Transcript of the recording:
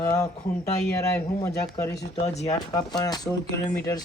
ખૂંટા યાર, આ હું મજાક કરીશું તો હજી 8 કાપવાના 16 કિલોમીટર.